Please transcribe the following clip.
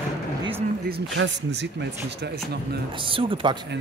In diesem Kasten, das sieht man jetzt nicht, da ist noch eine... Ist zugepackt.